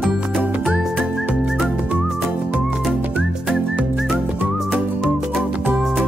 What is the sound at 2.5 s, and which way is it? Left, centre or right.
Whistling, centre.